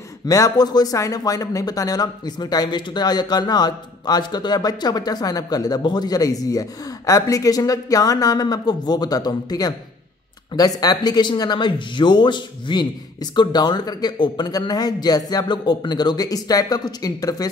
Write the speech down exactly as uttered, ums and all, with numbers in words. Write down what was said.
मैं आपको कोई sign up wine up नहीं बताने वाला, इसमें टाइम वेस्ट होता है। आजकल ना आज आजकल तो यार बच्चा बच्चा साइन अप कर लेता है, बहुत ही ज़्यादा ईजी है। एप्लीकेशन का क्या नाम है मैं आपको वो बताता हूँ, ठीक है गाइस। एप्लीकेशन का नाम है योशविन। इसको डाउनलोड करके ओपन करना है। जैसे आप लोग ओपन करोगे इस टाइप का कुछ इंटरफेस।